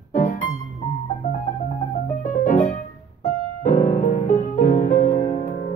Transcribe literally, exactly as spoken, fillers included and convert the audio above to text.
(no speech)